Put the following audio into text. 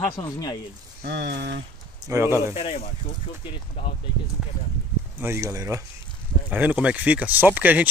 Raçãozinha a eles. Olha, galera. Pera aí, macho. Deixa eu tirar esse garrote daí que eles vão quebrar. Aí, galera, ó. Tá vendo como é que fica? Só porque a gente